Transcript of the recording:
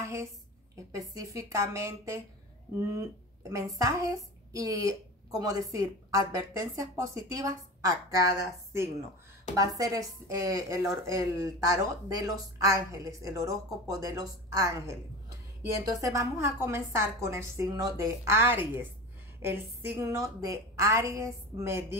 Específicamente mensajes y, como decir, advertencias positivas a cada signo. Va a ser el tarot de los ángeles, el horóscopo de los ángeles. Y entonces vamos a comenzar con el signo de Aries. El signo de Aries me